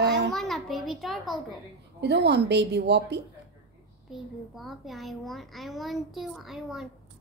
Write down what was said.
I want a baby turtle. You don't want baby Whoopie? Baby Whoopie, I want.